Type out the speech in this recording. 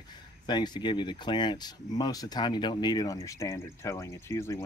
Things to give you the clearance. Most of the time you don't need it on your standard towing. It's usually when